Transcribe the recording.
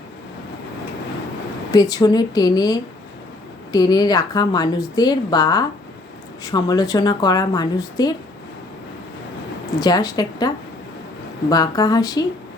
পেছনে টেনে টেনে রাখা মানুষদের বা সমালোচনা করা মানুষদের জাস্ট একটা বাঁকা হাসি।